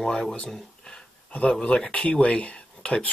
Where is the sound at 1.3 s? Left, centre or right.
Left.